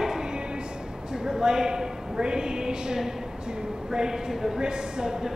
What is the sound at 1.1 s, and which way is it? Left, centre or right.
Speech, right.